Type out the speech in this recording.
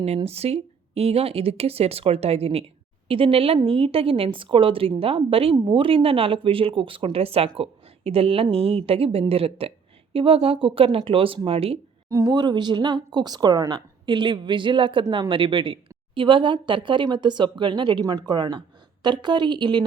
ನೆನೆಸಿ ಈಗ ಇದಕ್ಕೆ ಸೇರಿಸ್ಕೊಳ್ತಾ ಇದ್ದೀನಿ. ಇದನ್ನೆಲ್ಲ ನೀಟಾಗಿ ನೆನೆಸ್ಕೊಳ್ಳೋದ್ರಿಂದ ಬರೀ 3ರಿಂದ 4 ವಿಷಿಲ್ ಕೂಗಿಸ್ಕೊಂಡ್ರೆ ಸಾಕು, ಇದೆಲ್ಲ ನೀಟಾಗಿ ಬೆಂದಿರುತ್ತೆ. ಇವಾಗ ಕುಕ್ಕರ್ನ ಕ್ಲೋಸ್ ಮಾಡಿ 3 ವಿಷಿಲ್ನ ಕೂಗಿಸ್ಕೊಳ್ಳೋಣ. ಇಲ್ಲಿ ವಿಷಿಲ್ ಹಾಕೋದನ್ನ ಮರಿಬೇಡಿ. ಇವಾಗ ತರಕಾರಿ ಮತ್ತು ಸೊಪ್ಪುಗಳನ್ನ ರೆಡಿ ಮಾಡ್ಕೊಳ್ಳೋಣ. ತರಕಾರಿ ಇಲ್ಲಿ.